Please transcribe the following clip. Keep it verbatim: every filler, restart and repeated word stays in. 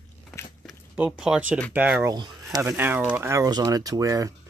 Both parts of the barrel have an arrow, arrows on it to where